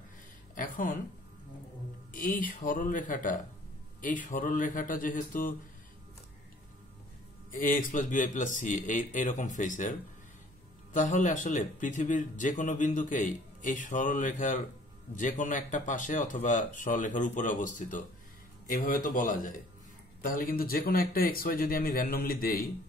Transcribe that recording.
এখন এই সরল রেখাটা যেহেতু ax plus by plus c এইরকম ফেসের, তাহলে আসলে পৃথিবীর যে কোনো বিন্দুকেই এই সরল রেখার যে কোনো একটা পাশে অথবা সরলরেখার উপরে অবস্থিত, এভাবে তো বলা যায়। তাহলে কিন্তু যে কোনো একটা এক্স ওয়াই যদি আমি র্যান্ডমলি দেই।